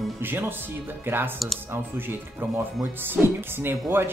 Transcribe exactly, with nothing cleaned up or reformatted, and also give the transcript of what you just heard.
Genocida, graças a um sujeito que promove morticínio, que se negou a